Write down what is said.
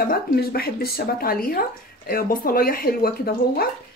مش بحب الشبت عليها. بصلايه حلوة كده اهوت.